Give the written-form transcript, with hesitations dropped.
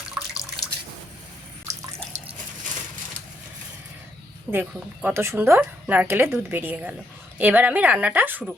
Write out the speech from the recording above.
দেখুন কত সুন্দর নারকেলের দুধ বেরিয়ে গেল। এবার আমি রান্নাটা শুরু।